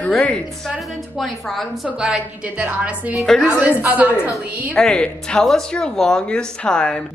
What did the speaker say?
Great. It's better than 20 frogs. I'm so glad you did that, honestly, because I was about to leave. Hey, tell us your longest time.